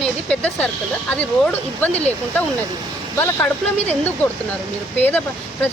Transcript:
అనేది పెద్ద సర్కిల్, అది రోడ్డు ఇబ్బంది లేకుండా ఉన్నది. వాళ్ళ కడుపుల మీద ఎందుకు కొడుతున్నారు మీరు? పేద ప్రజ.